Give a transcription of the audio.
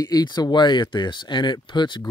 Eats away at this, and it puts